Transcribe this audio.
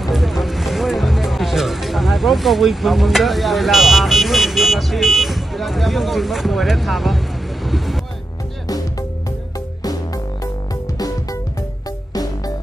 ꯁꯉꯥꯏꯄ꯭ꯔꯧ ꯀꯕꯨꯏ ꯈꯨꯟꯕꯨꯡꯗ ꯀꯣꯏꯂꯥ ꯊꯥꯕꯅꯤ꯫ ꯉꯁꯤ ꯅꯨꯡꯊꯤꯟꯃꯛ ꯂꯣꯏꯔꯦ ꯊꯥꯕ꯫